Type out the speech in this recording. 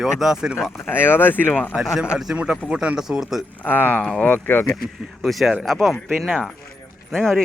Yoddha cinema. Yoddha cinema. അരിശമുട്ടപ്പക്കൂട്ടൻ എന്റെ സുഹൃത്ത്. ആ, ഓക്കെ ഓക്കെ, ഉഷാർ. അപ്പം പിന്നെ നിങ്ങൾ ഒരു